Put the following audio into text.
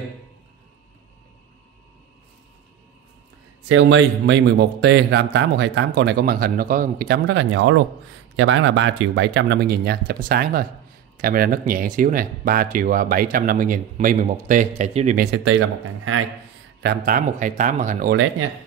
Xiaomi Mi 11T RAM 8 128, con này có màn hình nó có một cái chấm rất là nhỏ luôn. Giá bán là 3.750.000 nha, chấm sáng thôi. Camera nứt nhẹ xíu này, 3.750.000. Mi 11T chạy chip Dimensity là 1200, RAM 8 128, màn hình OLED nha.